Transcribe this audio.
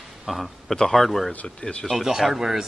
Uh-huh. But the hardware is just a Oh, the tablet. hardware is.